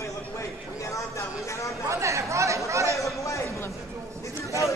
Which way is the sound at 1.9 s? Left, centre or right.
Right.